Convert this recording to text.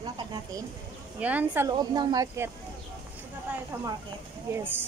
Lakad natin. Yan, sa loob ng market. Punta tayo sa market. Yes.